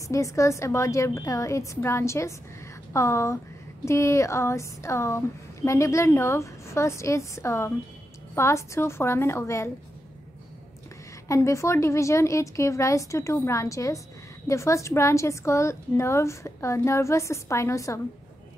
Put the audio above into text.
Discuss about its branches. The mandibular nerve first is passed through foramen ovale, and before division it gives rise to two branches. The first branch is called nervus spinosum.